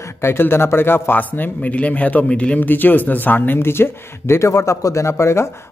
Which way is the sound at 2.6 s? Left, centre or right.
Left.